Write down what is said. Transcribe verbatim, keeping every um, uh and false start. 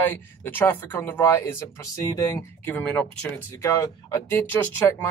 The traffic on the right isn't proceeding, giving me an opportunity to go. I did just check my